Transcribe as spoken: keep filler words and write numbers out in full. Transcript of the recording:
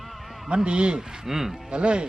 มันดี อืม ก็เลย